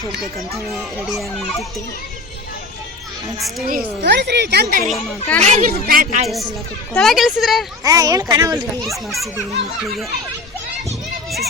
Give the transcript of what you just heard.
ಹೋಗ್ಬೇಕಂತ ಹೇಳಿ ರೆಡಿಯಾಗಿ ನಿಂತಿತ್ತು. ನೆಕ್ಸ್ಟು ಎಲ್ಲ ಮಾಡ್ಕೊಂಡು ಟೀಚರ್ಸ್ ಎಲ್ಲ ಕುತ್ಕೊಂಡು ತಳಗಿಳಿಸಿದ್ರೆ ಪ್ರಾಕ್ಟೀಸ್ ಮಾಡಿಸಿದ್ದೀವಿ ಮಕ್ಕಳಿಗೆ. ಸೊ.